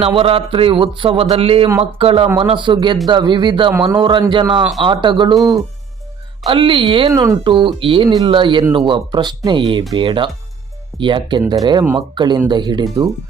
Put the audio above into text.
ನವರಾತ್ರಿ ಉತ್ಸವದಲ್ಲಿ ಮಕ್ಕಳ ಮನಸ್ಸು ಗೆದ್ದ ವಿವಿಧ ಮನೋರಂಜನಾ ಆಟಗಳು. ಅಲ್ಲಿ ಏನುಂಟು ಏನಿಲ್ಲ ಎನ್ನುವ ಪ್ರಶ್ನೆಯೇ ಬೇಡ. ಯಾಕೆಂದರೆ ಮಕ್ಕಳಿಂದ ಹಿಡಿದು.